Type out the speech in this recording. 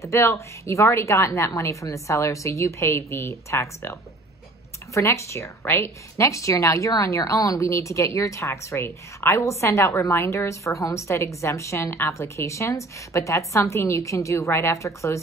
The bill. You've already gotten that money from the seller, so you pay the tax bill. For next year, right? Next year, now you're on your own. We need to get your tax rate. I will send out reminders for homestead exemption applications, but that's something you can do right after closing.